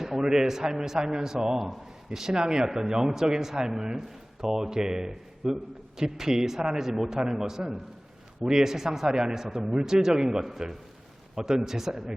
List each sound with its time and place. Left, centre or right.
0.0 s a man's voice: centre